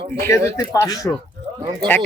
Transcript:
কেজিতে 500। এক।